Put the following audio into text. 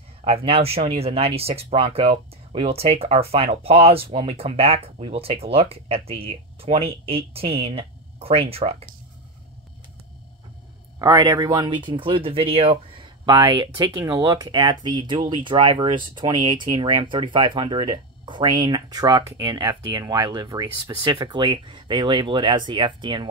I've now shown you the 96 Bronco. We will take our final pause. When we come back, we will take a look at the 2018 crane truck. All right, everyone, we conclude the video by taking a look at the Dually Drivers 2018 Ram 3500 crane truck in FDNY livery. Specifically, they label it as the FDNY.